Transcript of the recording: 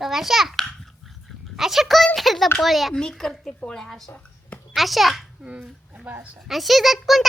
अशा अशा कोण करतं पोळ्या? मी करते पोळ्या अशा. अशा. अशा. आणि शिजत कोण?